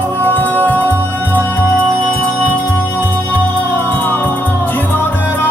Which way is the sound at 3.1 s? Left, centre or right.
Left.